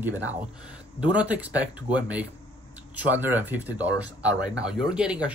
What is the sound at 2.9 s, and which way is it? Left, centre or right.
Speech, centre.